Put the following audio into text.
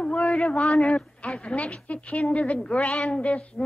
Word of honor, as next of kin to the grandest.